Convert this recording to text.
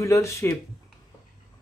Shape.